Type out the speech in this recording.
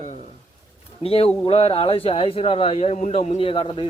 நீ உலக அலசி ஐஸ்வர்யா முண்டை முஞ்சியை காட்டுறது.